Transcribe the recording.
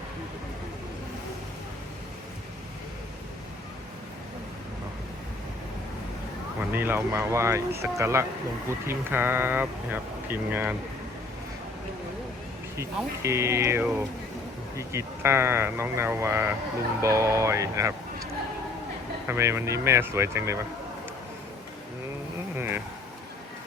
วันนี้เรามาไหว้สักการะหลวงปู่ทิมครับนะครับ ทีมงาน พี่เคล พี่กีตาร์น้องนาวา ลุงบอยนะครับ ทำไมวันนี้แม่สวยจังเลยวะ